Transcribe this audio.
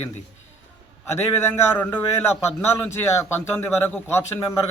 అదేవిధంగా 2014 నుంచి 19 వరకు కోఆప్షన్ మెంబర్గా.